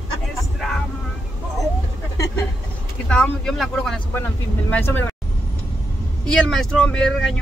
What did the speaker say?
Estrambo. Y estábamos, yo me la curo con eso. Bueno, en fin, el maestro me regañó. Y el maestro me regañó.